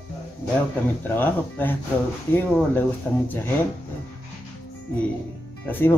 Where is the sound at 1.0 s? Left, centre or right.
Centre.